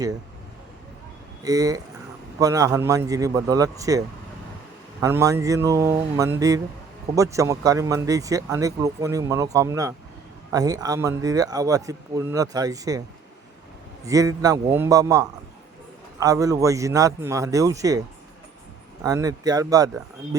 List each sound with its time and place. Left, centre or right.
1.5 s speech: centre
14.0 s speech: centre
19.0 s speech: centre